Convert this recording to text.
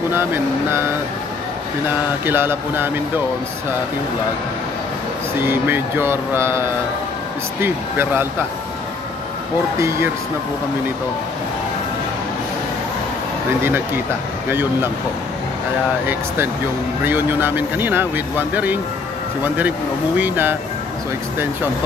Po namin na pinakilala po namin doon sa aking vlog si Major Steve Peralta. 40 years na po kami nito na hindi nagkita. Ngayon lang po. Kaya extend yung reunion namin kanina with Wandering. Si Wandering kung umuwi na, so extension.